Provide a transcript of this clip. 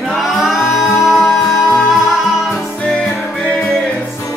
Hacer besos.